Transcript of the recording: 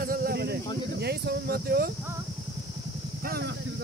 यहीँसम्म मात्रै हो।